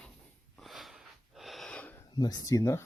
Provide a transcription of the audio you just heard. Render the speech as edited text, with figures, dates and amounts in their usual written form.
На стінах.